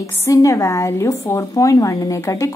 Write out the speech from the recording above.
എക്സിന്റെ വാല്യൂ 4.1-നെക്കാട്ടി.